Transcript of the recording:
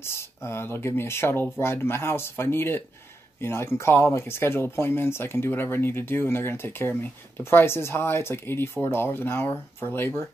They'll give me a shuttle ride to my house if I need it. You know, I can call them, I can schedule appointments, I can do whatever I need to do, and they're going to take care of me. The price is high. It's like $84 an hour for labor.